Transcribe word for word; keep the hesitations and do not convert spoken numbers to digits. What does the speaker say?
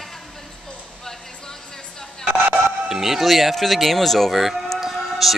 Immediately after the game was over, she